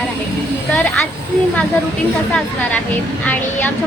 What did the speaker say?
आहे. तर आजची माझं रुटीन कसं असणार आहे आणि आमच्या